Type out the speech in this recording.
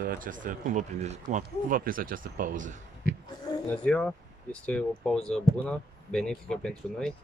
Această, cum v-a prins această pauză? Bună ziua! Este o pauză bună, benefică pentru noi.